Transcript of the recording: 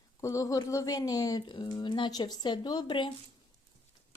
Коло горловини, наче все добре.